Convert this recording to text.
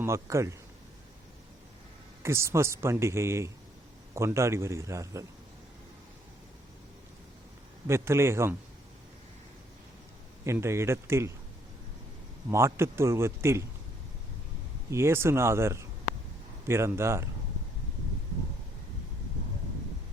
மக்கள் கிறிஸ்மஸ் பண்டிகையை கொண்டாடி வருகிறார்கள். பெத்லகேம் என்ற இடத்தில் மாட்டுத் தொழுவத்தில் இயேசுநாதர் பிறந்தார்.